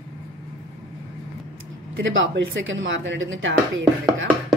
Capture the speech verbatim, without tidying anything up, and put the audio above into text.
ഇതിന്റെ ബബിൾസൊക്കെ ഒന്ന് മാറുന്നതിനായിട്ട് ഒന്ന് ടാപ്പ് ചെയ്തെടുക്കാം.